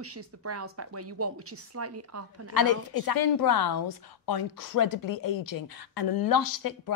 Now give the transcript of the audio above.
Pushes the brows back where you want, which is slightly up and out. And it's thin brows are incredibly aging, and a lush, thick brow.